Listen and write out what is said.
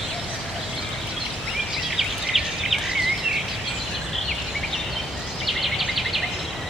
(no speech)